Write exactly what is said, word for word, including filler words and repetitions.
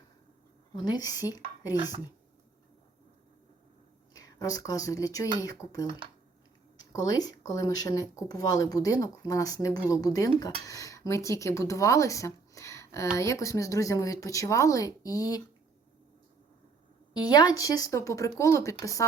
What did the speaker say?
Вони всі різні. Розказую, для чого я їх купила. Колись, коли ми ще не купували будинок, у нас не було будинка, ми тільки будувалися. Якось ми з друзями відпочивали, і, і я чисто по приколу підписала.